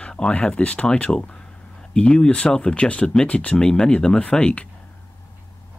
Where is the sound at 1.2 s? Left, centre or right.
Left.